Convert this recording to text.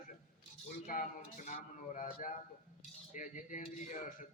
ઉલ્કામુખ નામનો રાજા હતો. તે જીતેન્દ્રિય.